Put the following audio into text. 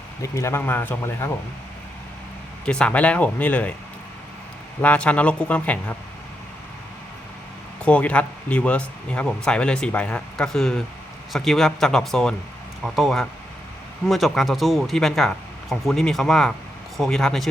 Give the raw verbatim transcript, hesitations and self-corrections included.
Deck มีอะไรบ้างมาชมกันเลยครับผม เกรดสามใบแรกครับผมนี่เลย ราชันนรกคุกน้ำแข็งครับ โคกิทัศ reverse นี่ครับผมใส่ไว้เลยสี่ใบฮะ ก็คือ skill ครับจาก drop zone auto ฮะ เมื่อจบการต่อสู้ที่ vanguard ของคุณที่มีคำว่าโคกิทัศในชื่อ